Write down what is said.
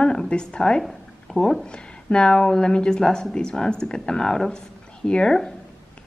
Of this type. Cool. Now let me just lasso these ones to get them out of here.